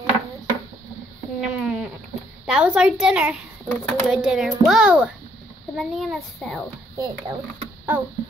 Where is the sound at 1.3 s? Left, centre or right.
Centre.